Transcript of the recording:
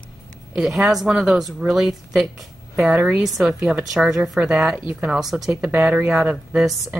It has one of those really thick batteries, so if you have a charger for that, you can also take the battery out of this.